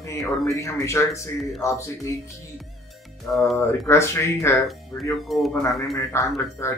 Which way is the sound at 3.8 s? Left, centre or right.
Centre.